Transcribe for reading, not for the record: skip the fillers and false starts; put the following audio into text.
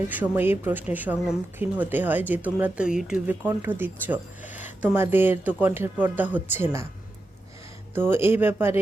সময় এই প্রশ্নের সম্মুখীন হতে হয় যে তোমরা তো ইউটিউবে কণ্ঠ দিচ্ছ, তোমাদের তো কণ্ঠের পর্দা হচ্ছে না। তো এই ব্যাপারে।